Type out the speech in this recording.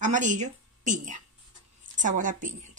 Amarillo, piña. Sabor a piña.